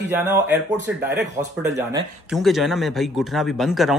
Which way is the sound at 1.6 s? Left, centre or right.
Centre.